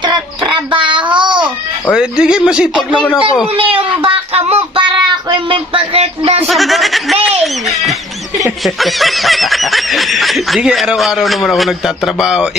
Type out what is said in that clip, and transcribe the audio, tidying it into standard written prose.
Trabaho. O, di masipag naman ako. Ibenta mo na yung baka mo para ako'y may pakita sa birthday. Di kaya araw-araw naman ako nagtatrabaho.